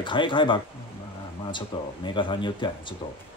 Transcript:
買え買えば、まあちょっとメーカーさんによってはね、ちょっと。